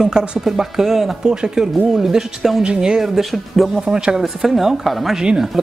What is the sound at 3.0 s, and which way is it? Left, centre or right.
Speech, centre.